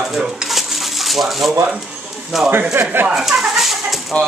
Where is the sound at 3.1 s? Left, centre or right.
Centre.